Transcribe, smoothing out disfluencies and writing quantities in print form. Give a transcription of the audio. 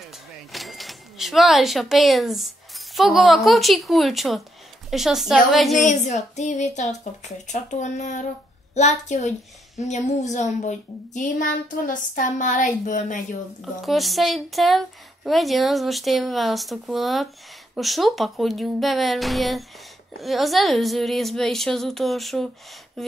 És már is a pénz. Fogom a kocsi kulcsot, és aztán Ja, megyünk. Nézi a tévét, átkapcsol a csatornára, látja, hogy a múzeumban gyémánt van, aztán már egyből megy oda. Akkor szerintem legyen az, most én választok vonalat. Most lopakodjunk be, mert ugye az előző részben is az utolsó.